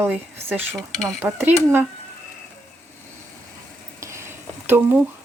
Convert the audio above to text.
Все, що нам потрібно. Тому.